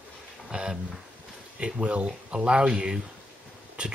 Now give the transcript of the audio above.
It will allow you to